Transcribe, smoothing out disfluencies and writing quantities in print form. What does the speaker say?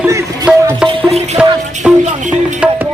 Please.